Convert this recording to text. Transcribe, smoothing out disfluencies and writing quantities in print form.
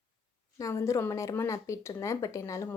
நான் வந்து ரொம்ப நேரமாக நப்பிட்டு இருந்தேன். பட் என்னால்.